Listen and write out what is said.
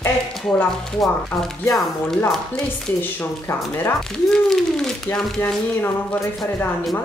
Eccola qua, abbiamo la PlayStation Camera. Pian pianino, non vorrei fare danni, ma